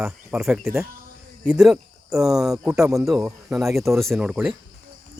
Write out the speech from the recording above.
Perfect ಇದೆ. ಇದರ ಕೂಟ ಬಂದು ನಾನು ಹಾಗೆ ತೋರಿಸ್ತೀನಿ, ನೋಡ್ಕೊಳ್ಳಿ.